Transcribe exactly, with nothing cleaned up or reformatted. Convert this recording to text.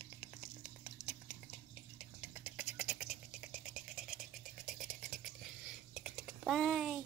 Bye.